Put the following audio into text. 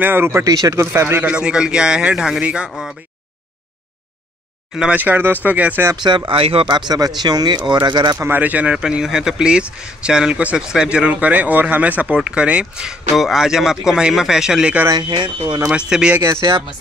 और ऊपर T shirt को तो फैब्रिक अलग निकल के आया है ढांगरी का। और नमस्कार दोस्तों, कैसे हैं आप सब? I hope आप सब अच्छे होंगे। और अगर आप हमारे चैनल पर न्यू हैं तो प्लीज़ चैनल को सब्सक्राइब ज़रूर करें और हमें सपोर्ट करें। तो आज हम आपको महिमा फैशन लेकर आए हैं। तो नमस्ते भैया, कैसे हैं आप?